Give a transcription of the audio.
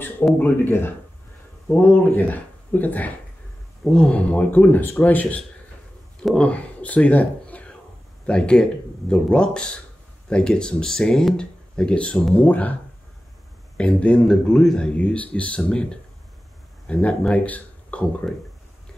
All glued together. All together. Look at that. Oh my goodness gracious. Oh, see that? They get the rocks, they get some sand, they get some water, and then the glue they use is cement. And that makes concrete.